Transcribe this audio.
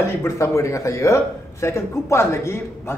Bersama dengan saya, saya akan kupas lagi.